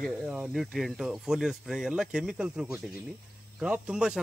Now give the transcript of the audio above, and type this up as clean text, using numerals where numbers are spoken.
Nutrient, foliar spray ಎಲ್ಲ chemical through ಕೊಟ್ಟಿದ್ದೀನಿ. Crop ತುಂಬ ಚೆನ್ನಾಗಿ.